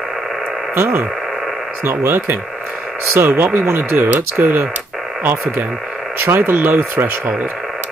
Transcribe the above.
Oh, it's not working. So what we want to do, let's go to off again. Try the low threshold.